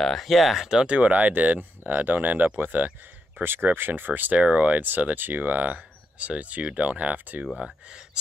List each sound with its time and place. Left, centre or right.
0.0 s speech: centre
0.7 s speech: centre
0.9 s speech: right
4.4 s speech: right
4.8 s speech: right